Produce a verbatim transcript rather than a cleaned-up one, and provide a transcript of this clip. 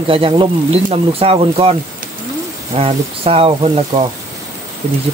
ก็ยังล่มลิ้นนำลูกสาวเพิ่นก่อน อ่าลูกสาวเพิ่นแล้วก็ เป็นสิ